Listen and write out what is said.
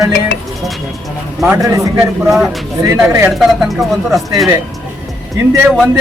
ಮಾಡ್ರಳ್ಳಿ ಸಿಂಗಾರಿಪುರ, ಶ್ರೀನಗರ ಎಡತಲ ತನಕ ಒಂದು ರಸ್ತೆ ಇದೆ. ಹಿಂದೆ ಒಂದೇ.